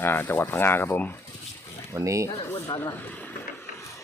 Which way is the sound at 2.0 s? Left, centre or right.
Right.